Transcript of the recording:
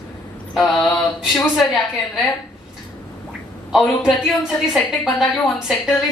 Shivu sir ಯಾಕೆ ಅಂದ್ರೆ, ಅವರು ಪ್ರತಿಯೊಂದ್ಸತಿ ಸೆಟ್ಟಿಗೆ ಬಂದಾಗ್ಲೂ ಒಂದ್ ಸೆಟ್ ಅಲ್ಲಿ.